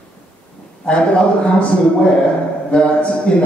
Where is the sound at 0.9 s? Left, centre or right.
Left.